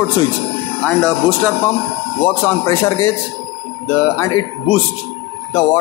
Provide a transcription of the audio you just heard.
Switch and a booster pump works on pressure gauge and it boosts the water.